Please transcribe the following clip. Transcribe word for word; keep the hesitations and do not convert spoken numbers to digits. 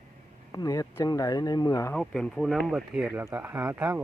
เฮ็ดจั่งใดในเมื่อเราเป็นผู้นำประเทศแล้วก็หาทาง